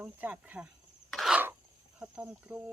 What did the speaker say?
ต้องจัดค่ะ ข้าวต้มกล้